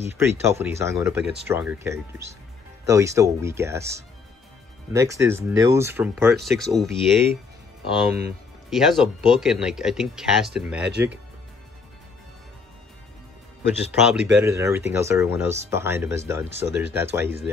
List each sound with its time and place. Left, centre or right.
0.3 s speech: centre
1.2 s speech: right
1.5 s speech: centre
14.0 s speech: centre